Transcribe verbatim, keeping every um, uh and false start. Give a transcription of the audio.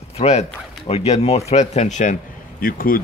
thread or get more thread tension, you could.